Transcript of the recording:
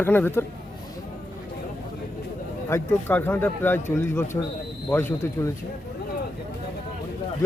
কারখানার ভেতর? আজ তো কারখানাটা প্রায় 40 বছর বয়স হতে চলেছে।